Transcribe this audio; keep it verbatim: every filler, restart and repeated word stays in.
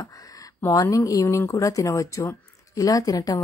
Morning, evening కూడా తినవచ్చు. ఇలా తినటం.